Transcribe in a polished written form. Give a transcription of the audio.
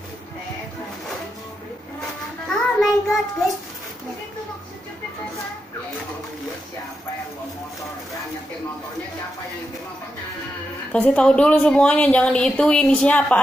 Oh my god, guys. Siapa yang bawa motor? Yang nyetir motornya siapa yang nyetir motornya? Kasih tahu dulu semuanya, jangan diituin isinya apa.